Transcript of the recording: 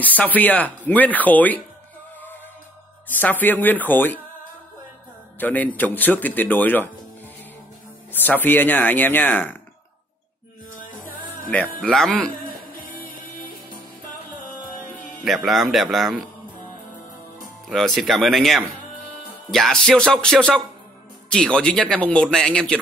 Sapphire nguyên khối. Sapphire nguyên khối. Cho nên chống xước thì tuyệt đối rồi. Sapphire nha anh em nha. Đẹp lắm. Đẹp lắm, đẹp lắm. Rồi xin cảm ơn anh em. Giá siêu sốc, siêu sốc. Chỉ có duy nhất ngày mùng 1 này anh em chuyển.